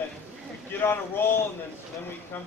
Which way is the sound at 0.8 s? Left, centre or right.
Left.